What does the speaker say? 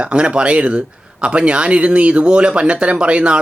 അങ്ങനെ പറയരുത്. അപ്പം ഞാനിരുന്ന് ഇതുപോലെ പന്നത്തരം പറയുന്ന.